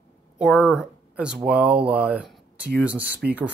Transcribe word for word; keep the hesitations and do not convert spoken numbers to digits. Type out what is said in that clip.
or as well uh, to use in speaker.